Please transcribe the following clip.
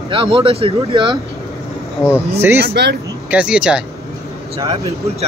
Yeah, more tasty, good, yeah. Oh, Shirish, कैसी है चाय? चाय बिल्कुल।